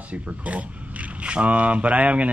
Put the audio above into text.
Super cool. But I am going to